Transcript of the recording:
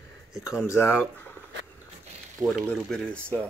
It comes out. Bought a little bit of this.